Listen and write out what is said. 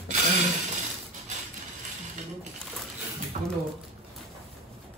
Color.